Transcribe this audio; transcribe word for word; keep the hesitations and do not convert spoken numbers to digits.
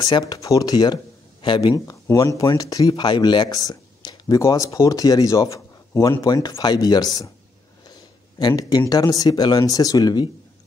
Except fourth year having one point three five lakhs, because fourth year is of one point five years, and internship allowances will be.